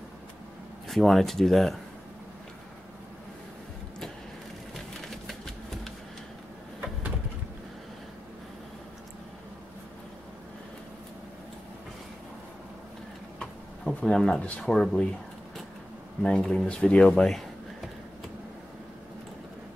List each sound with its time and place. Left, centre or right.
0.8 s speech: centre
4.7 s crushing: centre
13.4 s a sound: centre
16.2 s speech: centre